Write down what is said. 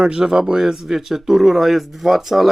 Nagrzewa, bo jest, wiecie, tu rura jest 2 cale.